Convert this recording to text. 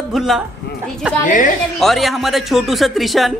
भूलना। और ये हमारा छोटू सा त्रिशान।